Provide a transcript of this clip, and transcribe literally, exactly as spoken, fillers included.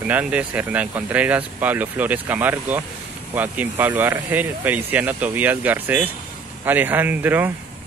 Hernández, Hernán Contreras, Pablo Flores Camargo, Joaquín Pablo Argel, Feliciano Tobías Garcés, Alejandro.